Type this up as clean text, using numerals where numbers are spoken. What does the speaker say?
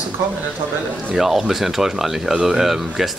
Kommen in der Tabelle? Ja, auch ein bisschen enttäuschend eigentlich. Also gestern.